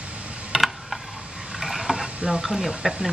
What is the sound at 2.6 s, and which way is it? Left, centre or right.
Speech, centre.